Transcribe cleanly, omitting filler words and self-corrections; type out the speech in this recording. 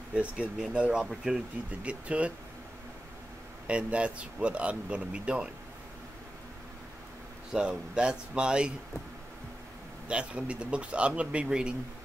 This gives me another opportunity to get to it, and that's what I'm going to be doing. So that's going to be the books I'm going to be reading.